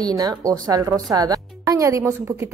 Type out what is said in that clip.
O sal rosada. Añadimos un poquito.